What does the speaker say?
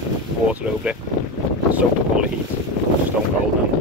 Water over it, soaked up all the heat, stone cold now.